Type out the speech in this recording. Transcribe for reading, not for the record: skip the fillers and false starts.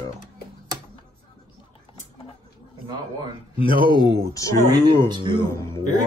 And not one. No, two of them. Very